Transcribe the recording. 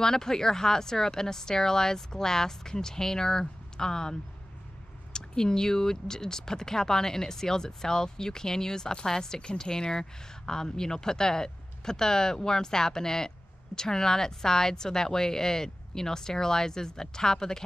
Want to put your hot syrup in a sterilized glass container, and you just put the cap on it and it seals itself. You can use a plastic container. You know, put the warm sap in it, turn it on its side so that way it, you know, sterilizes the top of the cap.